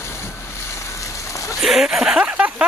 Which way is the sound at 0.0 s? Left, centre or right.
Left.